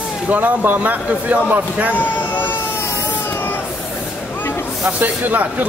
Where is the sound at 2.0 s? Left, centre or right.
Left.